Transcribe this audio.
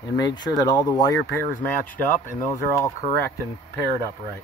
and made sure that all the wire pairs matched up, and those are all correct and paired up right.